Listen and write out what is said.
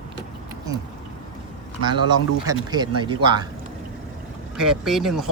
มาเราลองดูแผ่นเพจหน่อยดีกว่า เพจปี